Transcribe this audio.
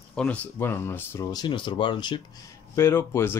O bueno, nuestro Battleship. Pero pues de